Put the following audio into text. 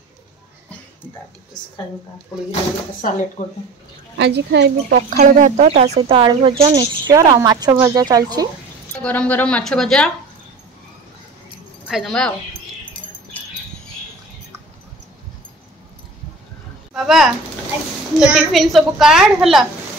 ଦାଦି କିସ୍ ଖାଇବ, କାକୁଡ଼ି ସାଲାଡ଼ କରିଦେ। ଆଜି ଖାଇବି ପଖାଳ ଭାତ, ତା ସହିତ ଆଳୁ ଭଜା, ମିକ୍ସଚର ଆଉ ମାଛ ଭଜା ଚାଲିଛି। ଗରମ ଗରମ ମାଛ ଭଜା ଖାଇଦେବା ଆଉ। ବାବା, ତ ଟିଫିନ ସବୁ କାଢ ହେଲା।